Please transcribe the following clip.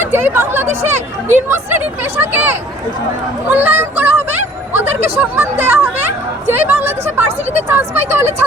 যেই বাংলাদেশে নিম্ন শ্রেণীর পেশাকে মূল্যায়ন করা হবে, ওদেরকে সম্মান দেওয়া হবে, যেই বাংলাদেশে ভার্সিটিতে চান্স পাইতে হলে।